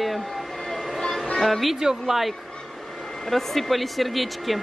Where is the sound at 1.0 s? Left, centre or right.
Centre.